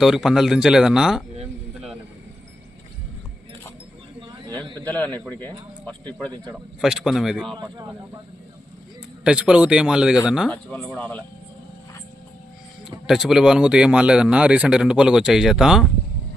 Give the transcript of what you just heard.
ఇంతవరకు పందాలు దించలేదన్నా? ఏం దించలేదన్న ఇప్పటికి. ఏం పెంచలేదన్న ఇప్పటికే. ఫస్ట్ ఇప్పుడే దించడం. ఫస్ట్ పందెం ఇది. ఫస్ట్ పందెం. టచ్ పలుగుతే ఏం ఆడలేదు కదన్నా? టచ్ పనులు కూడా ఆడలే. టచ్ పల్లి బాలుగుతే ఏం ఆడలేదన్నా. రీసెంట్ రెండు పళ్ళకి వచ్చాయి ఈ జత.